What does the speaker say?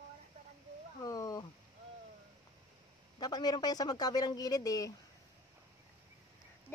Oh. Dapat meron pa yan sa magkabilang gilid eh.